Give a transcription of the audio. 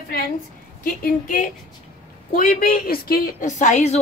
Friends कि इनके कोई भी इसकी साइज।